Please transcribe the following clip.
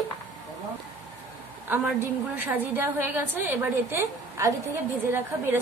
আমার ডিমগুলো সাজিয়ে দেওয়া হয়ে গেছে। এবার এতে আগে থেকে ভেজে রাখা।